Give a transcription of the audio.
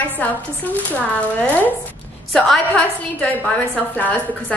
Myself to some flowers. So I personally don't buy myself flowers because